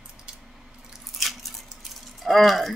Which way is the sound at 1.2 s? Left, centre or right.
Centre.